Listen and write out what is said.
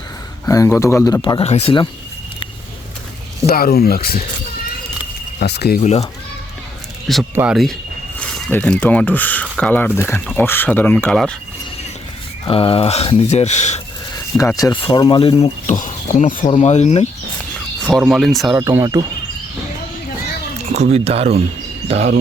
গতকাল দুটো পাকা খাইছিলাম, দারুণ লাগছে। আজকে এগুলো কিছু পারি। দেখেন টমেটোর কালার, দেখেন অসাধারণ কালার। নিজের গাছের ফরমালিন মুক্ত, কোনো ফরমালিন নেই, ফরমালিন ছাড়া টমেটো, খুবই দারুণ দারুণ।